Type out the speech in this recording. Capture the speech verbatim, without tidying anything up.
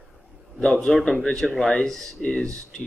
The observed temperature rise is T.